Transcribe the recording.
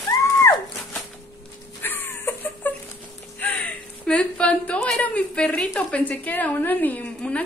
Me espantó, era mi perrito. Pensé que era una